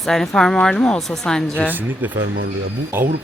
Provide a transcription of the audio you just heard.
Yani fermuarlı mı olsa sence? Kesinlikle fermuarlı ya. Bu Avrupa.